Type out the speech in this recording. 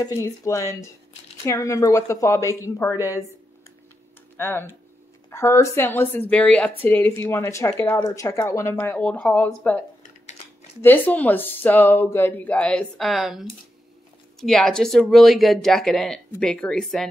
Tiffany's Blend. Can't remember what the fall baking part is. Her scent list is very up to date if you want to check it out or check out one of my old hauls. But this one was so good, you guys. Yeah, just a really good decadent bakery scent.